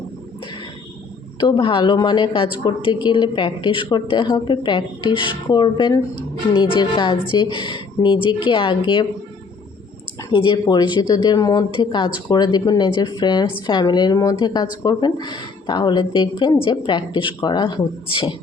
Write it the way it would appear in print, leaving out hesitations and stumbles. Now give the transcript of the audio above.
তো ভালো মানের কাজ করতে গেলে প্র্যাকটিস করতে হবে। প্র্যাকটিস করবেন নিজের কাজে, নিজেকে আগে নিজের পরিচিতদের মধ্যে কাজ করে দেবেন, নিজের ফ্রেন্ডস ফ্যামিলির মধ্যে কাজ করবেন, তাহলে দেখবেন যে প্র্যাকটিস করা হচ্ছে।